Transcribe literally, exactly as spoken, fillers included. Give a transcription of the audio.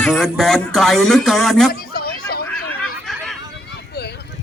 เทิร์นบอลไกลเหลือเกินครับ